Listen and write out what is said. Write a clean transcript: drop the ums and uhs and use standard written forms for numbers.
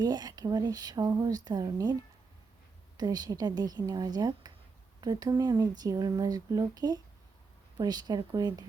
একেবারে সহজ ধরনের, তো সেটা দেখে নেওয়া যাক। প্রথমে আমি জিওল মাছগুলোকে পরিষ্কার করে।